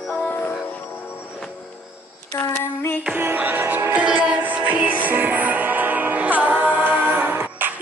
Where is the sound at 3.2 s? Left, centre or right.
Right.